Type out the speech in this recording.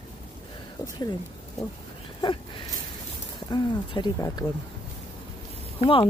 Look at him. Oh. Ah, Teddy Bedlam. Come on.